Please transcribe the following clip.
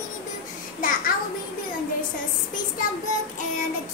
Beanie Boo, the Owl Beanie Boo, and there's a Space Dog book and a